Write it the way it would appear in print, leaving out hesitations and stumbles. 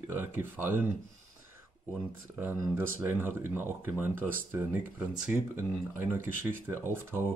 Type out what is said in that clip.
gefallen. Und der Slane hat eben auch gemeint, dass der Nick Prinzip in einer Geschichte auftaucht.